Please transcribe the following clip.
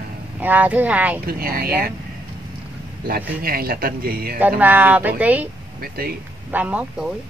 Thứ hai. Thứ hai á. Là thứ hai là tên gì? Tên bé Tí. Bé Tí. 31 tuổi.